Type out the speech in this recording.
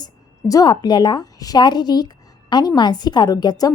जो आपल्याला शारीरिक आणि मानसिक आरोग्याचं.